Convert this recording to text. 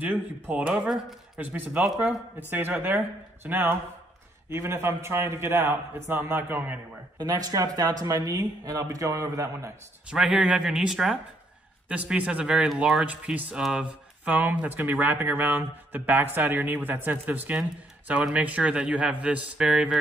Do, you pull it over, there's a piece of Velcro, it stays right there. So now, even if I'm trying to get out, I'm not going anywhere. The next strap's down to my knee, and I'll be going over that one next. So right here you have your knee strap. This piece has a very large piece of foam that's going to be wrapping around the back side of your knee with that sensitive skin. So I would make sure that you have this very, very